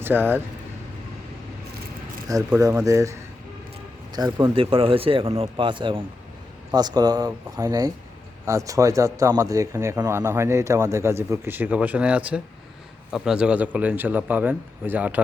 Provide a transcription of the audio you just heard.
4, তারপরে আমাদের 4 পর্যন্ত করা হয়েছে, এখনও 5 এবং 5 করা হয় নাই। আর 6 জাতটা আমাদের এখানে এখনও আনা হয়নি, এটা আমাদের গাজীপুর কৃষি গবেষণায় আছে, আপনারা যোগাযোগ করলে ইনশাল্লাহ পাবেন। ওই যে 18।